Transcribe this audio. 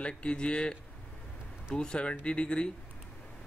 Select कीजिए 270 degree.